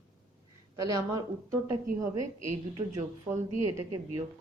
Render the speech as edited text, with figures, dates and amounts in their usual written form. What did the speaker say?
তাহলে আমার উত্তরটা কি হবে? এই দুটো যোগফল দিয়ে এটাকে বিয়োগ।